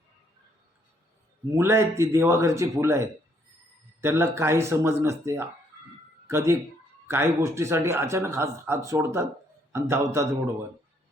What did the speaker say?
मुलं आहेत ती देवाघरची फुलं आहेत, त्यांना काही समज नसते. कधी काही गोष्टीसाठी अचानक हात हात सोडतात आणि धावतात रोडवर.